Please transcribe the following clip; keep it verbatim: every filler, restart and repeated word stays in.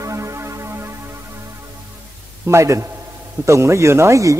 Mai Đình, Tùng nó vừa nói gì?